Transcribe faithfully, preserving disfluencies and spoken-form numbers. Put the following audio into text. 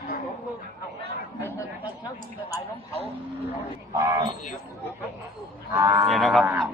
เนี่ยนะครับ